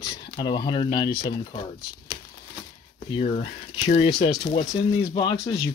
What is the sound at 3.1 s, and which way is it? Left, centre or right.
Speech, left.